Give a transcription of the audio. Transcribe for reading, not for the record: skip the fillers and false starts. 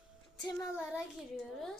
Temalara giriyoruz.